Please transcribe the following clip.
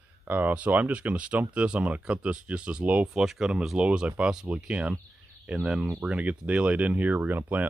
So I'm just going to stump this. I'm going to cut this just as low, flush cut them as low as I possibly can. And then we're going to get the daylight in here. We're going to plant.